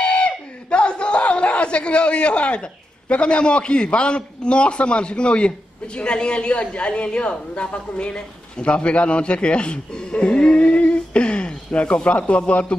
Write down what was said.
Dá o celular, não, você comeu ia, Marta. Pega minha mão aqui, vai lá no... Nossa, mano, você comeu ia. Eu tinha galinha ali, ó, a linha ali, ó, não dá pra comer, né? Não dá pra pegar não, tinha quieto. Vai comprar a tua.